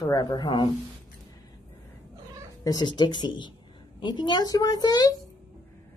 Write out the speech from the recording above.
Forever home. This is Dixie. Anything else you want to say?